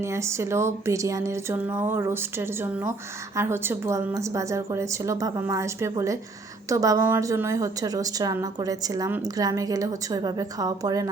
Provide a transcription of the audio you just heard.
নিয়ে আসছিল বিরিয়ানির জন্য, রোস্টের জন্য, আর হচ্ছে বোয়াল মাছ বাজার করেছিল বাবা মা আসবে বলে। তো বাবা মার জন্যই হচ্ছে রোস্ট রান্না করেছিলাম। গ্রামে গেলে হচ্ছে ওইভাবে খাওয়া পড়ে না।